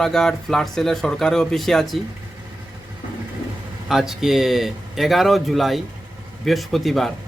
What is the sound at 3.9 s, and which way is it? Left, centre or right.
Speech, centre.